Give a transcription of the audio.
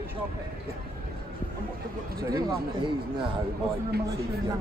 Yeah. And what So he's now like chief.